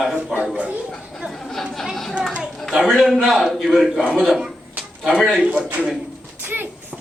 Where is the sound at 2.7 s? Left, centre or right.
Centre.